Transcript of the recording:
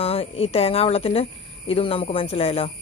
ഈ തേങ്ങാവെള്ളത്തിന്റെ ഇതും നമുക്ക് മനസ്സിലായല്ലോ.